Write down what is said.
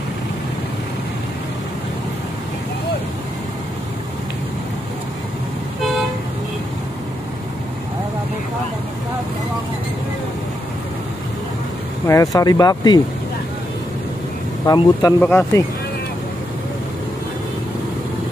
Mayasari Bakti, Rambutan Bekasi.